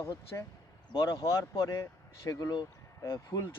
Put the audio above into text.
হচ্ছে। বড় হওয়ার পরে সেগুলো ফুল।